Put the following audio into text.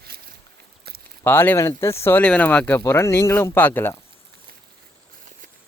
பாலைவனத்தை சோலைவனமாக்க போகிறோம், நீங்களும் பார்க்கலாம்.